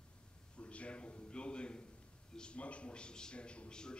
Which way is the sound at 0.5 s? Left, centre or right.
Left.